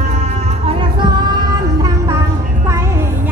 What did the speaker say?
อรซ้อนทางบั้งไฟ